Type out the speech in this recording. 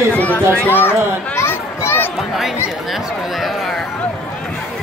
For the touchdown run. Behind you, and that's where they are.